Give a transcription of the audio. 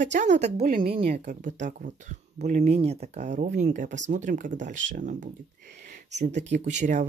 Хотя она так более-менее, как бы так вот, более-менее такая ровненькая. Посмотрим, как дальше она будет. Если такие кучерявые.